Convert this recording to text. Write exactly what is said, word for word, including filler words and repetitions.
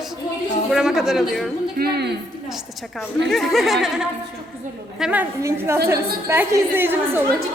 Burama kadar alıyorum. İşte çakallık. Hemen linkini atarız. Belki izleyicimiz olur.